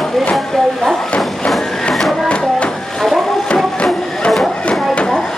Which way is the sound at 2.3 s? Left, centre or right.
Left.